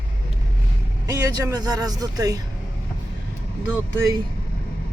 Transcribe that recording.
I jedziemy zaraz do tej.